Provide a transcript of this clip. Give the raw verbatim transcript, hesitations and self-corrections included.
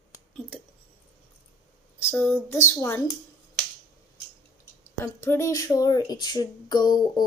So this one, I'm pretty sure it should go.